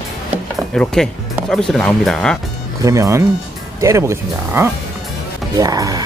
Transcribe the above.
이렇게 서비스로 나옵니다. 그러면 때려보겠습니다. 이야.